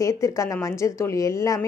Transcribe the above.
சேர்த்துருக்க அந்த மஞ்சள் தூள் எல்லாமே.